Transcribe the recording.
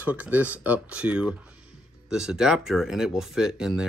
Hook this up to this adapter and it will fit in there.